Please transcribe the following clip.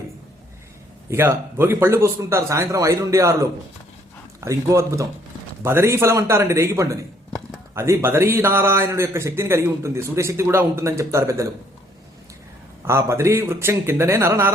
ఇక భోగి పళ్ళు పోసుకుంటారు సాయంత్రం 5 నుండి 6 లోపు. అది ఇంకో అద్భుతం. బదరీ ఫలం అంటారండి రేగి పండుని. అది బదరీ నారాయణుడి యొక్క శక్తిని కలిగి ఉంటుంది, సూర్యశక్తి కూడా ఉంటుందని చెప్తారు పెద్దలు. ఆ బదరీ వృక్షం కిందనే నరనారాయణ.